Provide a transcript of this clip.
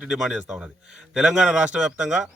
Demand చేస్తూ ఉన్నది. తెలంగాణ రాష్ట్ర వ్యాప్తంగా.